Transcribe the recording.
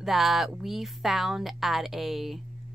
That we found at a